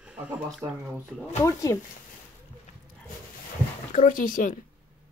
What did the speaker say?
Пока поставим его вот сюда. Крути. Крути, Сень.